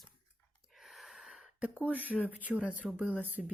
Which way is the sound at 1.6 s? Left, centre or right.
Right.